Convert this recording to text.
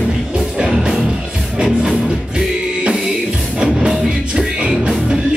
Stars, it's the peeps. The more you dream, the